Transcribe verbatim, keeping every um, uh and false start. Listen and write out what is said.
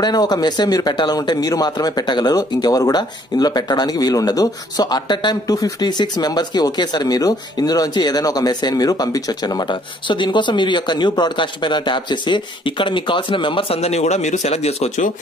ఎప్పుడైనా ఒక మెసేజ్ మీరు పెట్టాలనుకుంటే మీరు మాత్రమే పెట్టగలరు, ఇంకెవరు కూడా ఇందులో పెట్టడానికి వీలు ఉండదు. So at a time two fifty six members కి ఒకేసారి మీరు ఇందులోంచి ఏదైనా ఒక మెసేజ్ మీరు పంపించవచ్చు అనమాట. సో దీనికోసం మీరు యొక్క న్యూ బ్రాడ్కాస్ట్ పైన ట్యాప్ చేసి ఇక్కడ మీకు కావాల్సిన మెంబర్స్ అందరినీ కూడా మీరు సెలెక్ట్ చేసుకోవచ్చు.